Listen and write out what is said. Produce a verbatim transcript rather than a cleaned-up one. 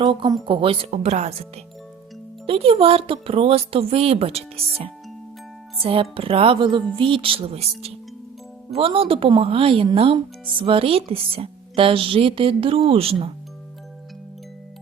Ненароком когось образити. Тоді варто просто вибачитися. Це правило ввічливості. Воно допомагає нам сваритися та жити дружно.